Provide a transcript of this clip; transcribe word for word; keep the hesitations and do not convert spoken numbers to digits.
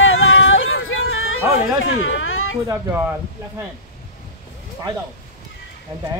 好，嚟多次，put up your left hand，擺度，and then。